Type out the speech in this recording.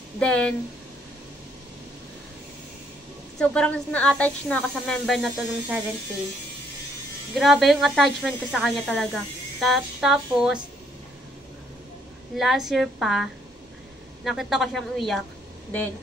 Then, sobrang na-attach na ako sa member na to ng 17. Grabe yung attachment ko sa kanya talaga. Tapos, last year pa, nakita ko siyang umiyak. Then,